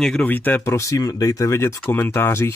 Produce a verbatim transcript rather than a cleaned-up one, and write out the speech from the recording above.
Někdo víte, prosím, dejte vědět v komentářích.